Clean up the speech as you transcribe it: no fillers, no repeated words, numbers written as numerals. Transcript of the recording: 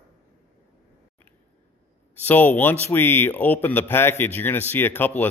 So once we open the package, you're going to see a couple of